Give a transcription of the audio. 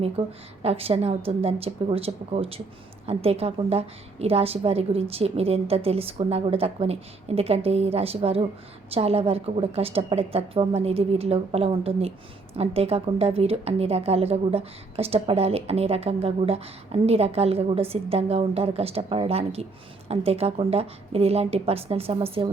మీకు రక్షణ అవుతుందని చెప్పి కూడా చెప్పుకోవచ్చు. అంతేకాకుండా ఈ రాశి వారి గురించి మీరు ఎంత తెలుసుకున్నా కూడా తక్కువనే. ఎందుకంటే ఈ రాశి వారు చాలా వరకు కూడా కష్టపడే తత్వం అనేది వీరి లోపల ఉంటుంది. అంతేకాకుండా వీరు అన్ని రకాలుగా కూడా కష్టపడాలి అనే రకంగా కూడా అన్ని రకాలుగా కూడా సిద్ధంగా ఉంటారు కష్టపడడానికి. అంతేకాకుండా మీరు ఎలాంటి పర్సనల్ సమస్య.